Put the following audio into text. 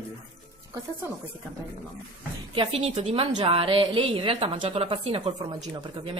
Cosa sono questi capelli, mamma? Che ha finito di mangiare, lei in realtà ha mangiato la pastina col formaggino, perché ovviamente.